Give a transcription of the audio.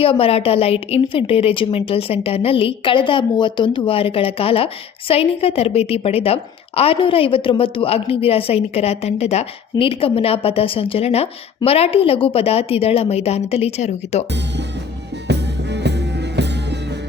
Maratha light infantry regimental ಸೆಂಟರ್ನಲ್ಲಿ ಕಳೆದ 31 ವಾರಗಳ ಕಾಲ ಸೈನಿಕ ತರಬೇತಿ ಪಡೆದ 659 ಅಗ್ನಿವೀರ ಸೈನಿಕರ ತಂಡದ ನಿರ್ಗಮನ ಪಥ ಸಂಚಲನ ಮರಾಠಿ ಲಘು ಪದಾತಿ ದಳ ಮೈದಾನದಲ್ಲಿ ಜರುಗಿತು.